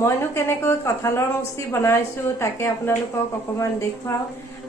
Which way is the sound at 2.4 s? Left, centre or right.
Left.